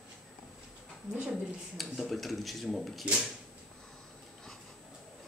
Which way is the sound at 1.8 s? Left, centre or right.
Centre.